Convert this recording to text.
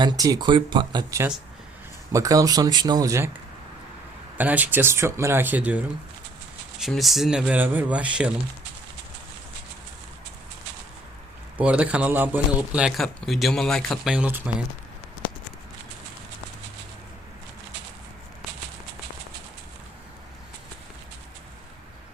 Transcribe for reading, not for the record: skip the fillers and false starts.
TNT koyup patlatacağız. Bakalım sonuç ne olacak? Ben açıkçası çok merak ediyorum. Şimdi sizinle beraber başlayalım. Bu arada kanala abone olup videoma like atmayı unutmayın.